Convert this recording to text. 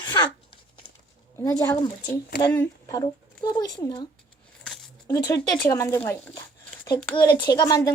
학. 에너지 학은 뭐지? 일단은 바로 뜯어보겠습니다. 이거 절대 제가 만든 거 아닙니다. 댓글에 제가 만든